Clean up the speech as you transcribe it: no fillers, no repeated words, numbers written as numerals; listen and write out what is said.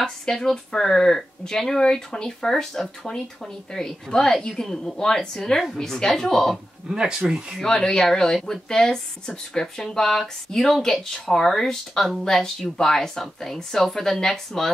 Scheduled for January 21st of 2023. But you can want it sooner, reschedule. Next week. You want to, yeah, really. With this subscription box, you don't get charged unless you buy something. So for the next month,